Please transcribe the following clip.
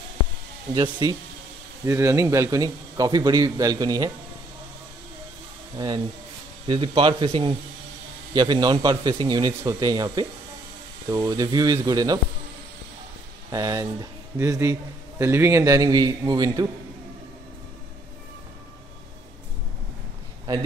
Just see this running balcony, काफ़ी बड़ी balcony है। And this the park facing या फिर non park facing units होते हैं यहाँ पे, तो the view is good enough. And this is the living and dining we move into. And